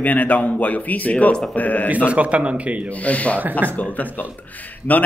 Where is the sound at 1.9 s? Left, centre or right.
Right.